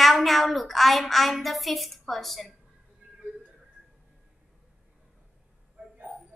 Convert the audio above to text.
Now look, I'm the fifth person.